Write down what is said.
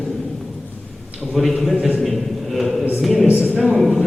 Алгоритми для змін. Зміни в систему.